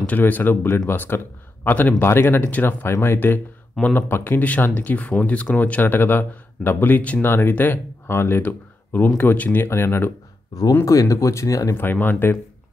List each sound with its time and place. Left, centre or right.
0.0 s speech: left
11.7 s speech: left